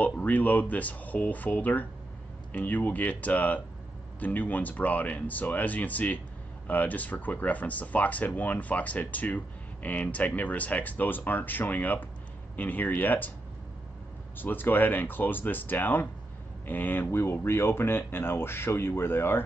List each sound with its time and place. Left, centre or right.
0.2 s speech: left
14.3 s speech: left